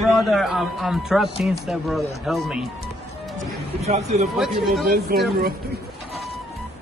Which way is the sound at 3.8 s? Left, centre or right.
Right.